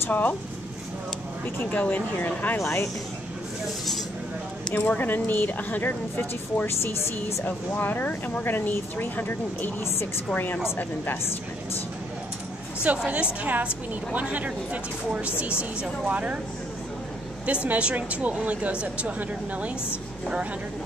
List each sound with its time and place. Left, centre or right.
0.1 s speech: left
1.7 s speech: left
2.6 s speech: left
3.6 s a sound: centre
4.7 s speech: left
13.1 s speech: right
17.5 s speech: right